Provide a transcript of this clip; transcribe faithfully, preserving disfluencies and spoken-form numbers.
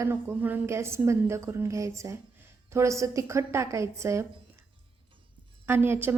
नको म्हणून गॅस बंद करून घ्यायचा आहे. थोडंसं तिखट टाकायचं आहे आणि याच्या.